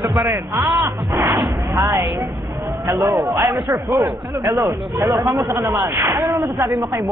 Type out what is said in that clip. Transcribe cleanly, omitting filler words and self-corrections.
Pa rin. Ah! Hi. Hello. I am Mr. Fu. Hello. Hello. Kamusta ka naman? Ano naman masasabi mo kay